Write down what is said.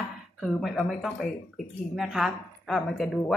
คือเราไม่ต้องไปทิ้งนะคะมันจะดูว่า